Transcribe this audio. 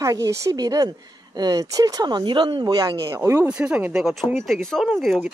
곱하기 11은 7,000원 이런 모양이에요. 어휴 세상에, 내가 종이떼기 써놓은 게 여기.